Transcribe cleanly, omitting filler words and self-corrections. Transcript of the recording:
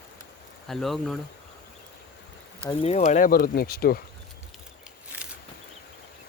ಅಲ್ಲಿ ಹೋಗಿ ನೋಡು. ಅಲ್ಲಿ ಹೊಳೆ ಬರುತ್ತೆ ನೆಕ್ಸ್ಟು.